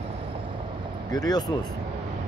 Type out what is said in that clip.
Görüyorsunuz.